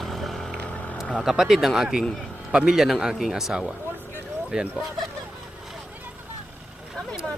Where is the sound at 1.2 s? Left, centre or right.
Centre.